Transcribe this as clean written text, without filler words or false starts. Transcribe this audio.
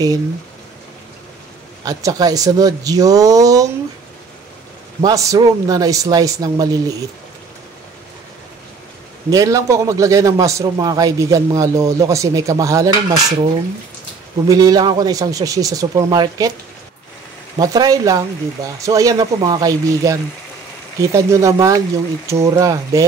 At saka isunod yung mushroom na na-slice ng maliliit. Ngayon lang po ako maglagay ng mushroom, mga kaibigan, mga lolo, kasi may kamahalan ng mushroom. Bumili lang ako ng isang sachet sa supermarket. Matry lang, di ba? So ayan na po, mga kaibigan. Kita nyo naman yung itsura.